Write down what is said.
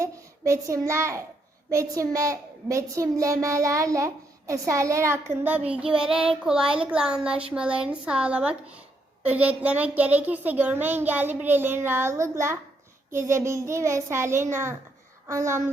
Betimlemelerle eserler hakkında bilgi vererek kolaylıkla anlaşmalarını sağlamak. Özetlemek gerekirse görme engelli bireylerin rahatlıkla gezebildiği ve eserlerin anlamlı.